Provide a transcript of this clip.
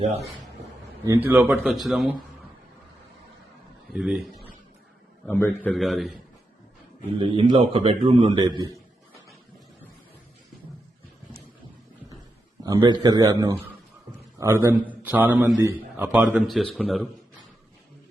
Yeah, ఇంటి లోపలికి వచ్చినాము. ఇది అంబేద్కర్ గారి ఇల్లు. ఇంట్లో ఒక బెడ్రూమ్లు ఉండేది. అంబేద్కర్ గారిను చాలా మంది అపార్థం చేసుకున్నారు.